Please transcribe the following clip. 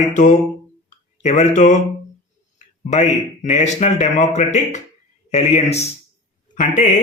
ఎవరితో? By national democratic alliance. అంటే.